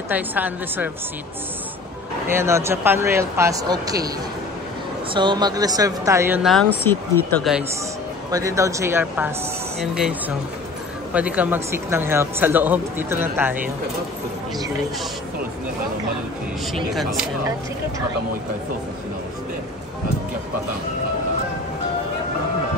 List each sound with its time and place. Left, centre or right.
0.1 s speech: centre
2.2 s speech: centre
5.1 s speech: centre
8.3 s speech: centre
11.1 s speech: centre
16.9 s speech: centre